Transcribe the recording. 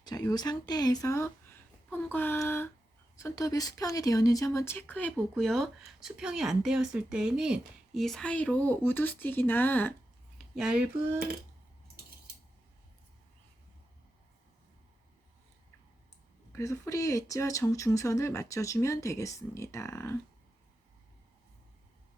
자, 이 상태에서 폼과 손톱이 수평이 되었는지 한번 체크해 보고요. 수평이 안 되었을 때에는 이 사이로 wood stick이나 얇은 그래서 free edge와 정중선을 맞춰주면 되겠습니다.